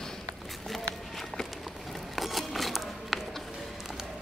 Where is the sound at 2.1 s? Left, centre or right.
Centre.